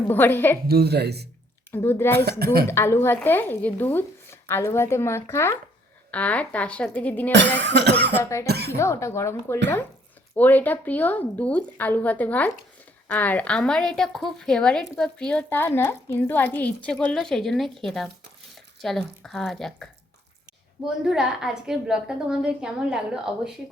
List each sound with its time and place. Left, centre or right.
0.1 s speech: centre
0.7 s speech: right
1.7 s speech: centre
2.4 s a woman's voice: right
2.6 s a woman's voice: centre
7.3 s speech: right
8.2 s speech: centre
8.4 s speech: right
8.8 s a woman's voice: centre